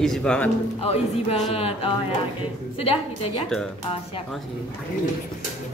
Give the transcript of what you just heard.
Easy banget. Oh, easy banget. Oh ya, oke. Sudah, gitu aja? Sudah. Oh, siap. Makasih.